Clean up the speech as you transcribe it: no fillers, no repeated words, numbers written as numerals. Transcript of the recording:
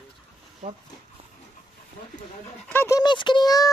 Cadê minhas crianças?